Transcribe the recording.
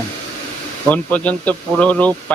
কোন পর্যন্ত পুরো রূপ।